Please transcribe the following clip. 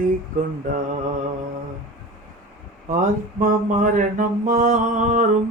കൊണ്ടാ ആത്മമരണം മാറും.